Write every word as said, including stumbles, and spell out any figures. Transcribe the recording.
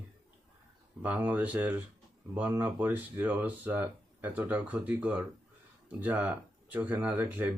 বাংলাদেশের বন্যা পরিস্থিতির অবস্থা এতটা ক্ষতিকর যা চোখে না দেখলে।